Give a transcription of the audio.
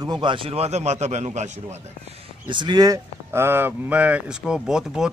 बुजुर्गों का आशीर्वाद है, माता बहनों का आशीर्वाद है। इसलिए मैं इसको बहुत बहुत।